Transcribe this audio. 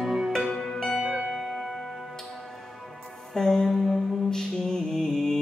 Then she